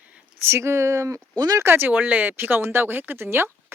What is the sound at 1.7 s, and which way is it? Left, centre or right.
Speech, right.